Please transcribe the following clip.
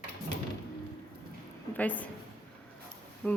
Весь.